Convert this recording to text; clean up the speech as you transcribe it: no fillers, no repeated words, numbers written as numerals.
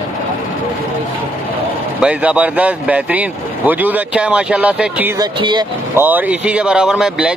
भाई ज़बरदस्त बेहतरीन वजूद अच्छा है माशाल्लाह से, चीज़ अच्छी है। और इसी के बराबर में ब्लैक।